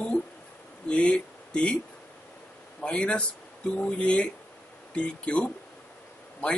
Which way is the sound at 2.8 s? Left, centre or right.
Centre.